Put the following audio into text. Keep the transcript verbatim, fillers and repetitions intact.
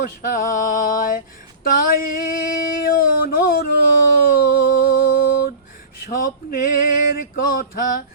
তাই অনুরোধ, স্বপ্নের কথা।